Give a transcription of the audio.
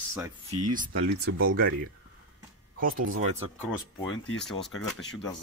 Софии, столицы Болгарии. Хостел называется Crosspoint. Если вас когда-то сюда